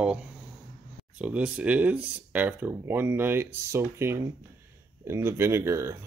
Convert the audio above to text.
So this is after one night soaking in the vinegar.